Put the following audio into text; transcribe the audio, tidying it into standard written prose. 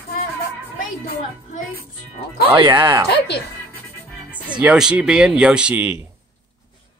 Me do it, Peach. Oh, yeah. Take it. It's Yoshi being Yoshi.